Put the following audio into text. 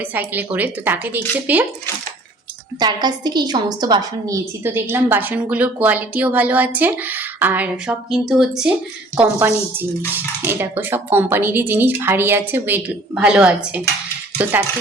সাইকেলে করে, তো তাকে দেখতে পেয়ে তার কাছ থেকে এই সমস্ত বাসন নিয়েছি। তো দেখলাম বাসনগুলোর কোয়ালিটিও ভালো আছে, আর সব কিন্তু হচ্ছে কোম্পানির জিনিস। এই দেখো সব কোম্পানিরই জিনিস, ভারী আছে, ওয়েট ভালো আছে। তো তার থেকে।